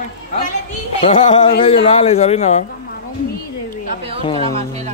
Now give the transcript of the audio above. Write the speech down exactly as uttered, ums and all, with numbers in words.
Ya les dije. Medio la Alex Sarina, va. Camarón, mire, ve. Está peor que la Marcela.